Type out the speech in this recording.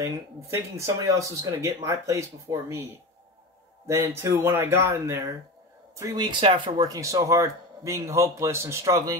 Thinking somebody else was going to get my place before me. Then to when I got in there, 3 weeks after working so hard, being hopeless and struggling.